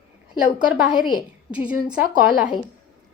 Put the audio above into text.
लवकर बाहेर ये, जिजूंचा कॉल आहे.